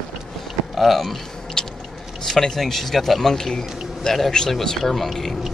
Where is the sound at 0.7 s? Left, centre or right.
Centre.